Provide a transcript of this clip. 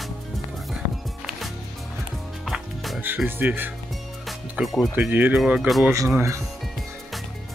Так. Дальше здесь вот какое-то дерево огороженное.